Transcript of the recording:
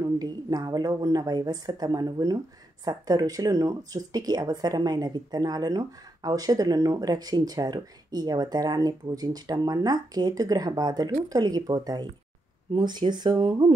నుండి నావలో ఉన్న వైవస్వత మనువును, సప్త ఋషులను, సృష్టికి అవసరమైన విత్తనాలను, ఔషధులను రక్షించారు. ఈ అవతారాన్ని పూజించటం వలన కేతుగ్రహ బాధలు తొలగిపోతాయి. ముస్యు.